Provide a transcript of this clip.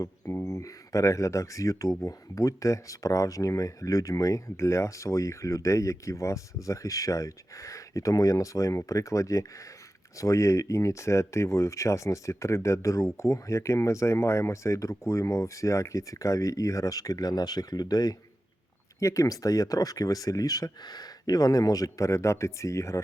переглядах з Ютубу. Будьте справжніми людьми для своїх людей, які вас захищають. І тому я на своєму прикладі, своєю ініціативою, в частності 3D-друку, яким ми займаємося і друкуємо всякі цікаві іграшки для наших людей, яким стає трошки веселіше, і вони можуть передати ці іграшки.